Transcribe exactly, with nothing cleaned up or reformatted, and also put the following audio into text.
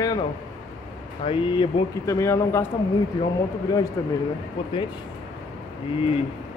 Não. Aí é bom que também ela não gasta muito, é uma moto grande também, né? Potente. E